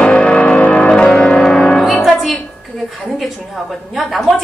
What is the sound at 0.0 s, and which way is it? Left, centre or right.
Music, centre.